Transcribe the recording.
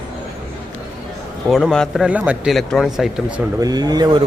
Phone മാത്രമല്ല, മറ്റ് electronics ഐറ്റംസും ഉണ്ട്. വലിയ ഒരു